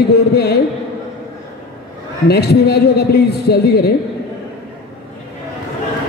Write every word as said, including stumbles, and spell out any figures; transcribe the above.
Court पे आए। Next भी मैच होगा, प्लीज जल्दी करें।